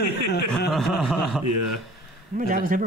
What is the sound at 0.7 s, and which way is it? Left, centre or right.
Speech, centre.